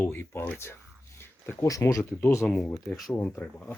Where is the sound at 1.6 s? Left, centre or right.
Left.